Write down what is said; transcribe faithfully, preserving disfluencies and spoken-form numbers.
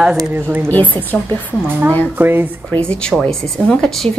Trazem minhas lembranças. E esse aqui é um perfumão, Ah, né? Crazy. Crazy Choices. Eu nunca tive.